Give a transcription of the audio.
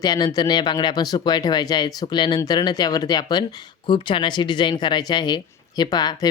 त्यानंतर या बांगड्या आपण सुकवाय ठेवायच्या आहेत. सुकल्यानंतर त्यावरती आपण खूप छान अशी डिझाईन करायची आहे. हे पहा.